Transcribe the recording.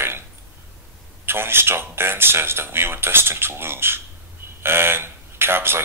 Tony Stark then says that we were destined to lose, and Cap is like,